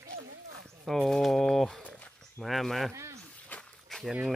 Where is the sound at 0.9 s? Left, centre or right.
Centre.